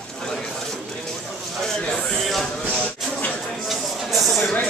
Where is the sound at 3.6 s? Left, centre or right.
Centre.